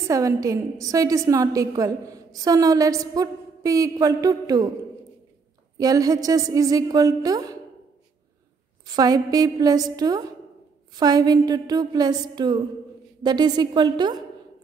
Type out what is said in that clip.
17. So it is not equal. So now let's put p equal to 2. LHS is equal to 5p plus 2, 5 into 2 plus 2, that is equal to